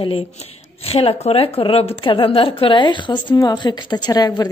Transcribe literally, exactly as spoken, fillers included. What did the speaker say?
Хеле хеле кора корро буд кардан дар корай. Хостум охир киртачара як бор.